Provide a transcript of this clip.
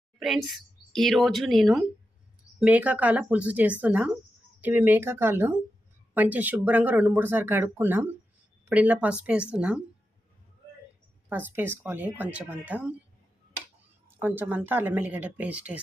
Friends, ఈరోజు నేను మేకకాల పులుసు చేస్తున్నా. ఇవి మేకకాళ్ళు మంచిగా శుభ్రంగా 2-3 సార్లు కడుక్కున్నాం. ఇప్పుడు ఇలా పసుపు వేస్తున్నాం. పసుపు వేసుకోవాలి కొంచెమంతా. కొంచెమంతా అల్లం ఎల్లిగడ్డ పేస్ట్.